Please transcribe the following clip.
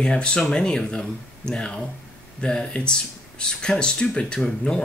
We have so many of them now that it's kind of stupid to ignore.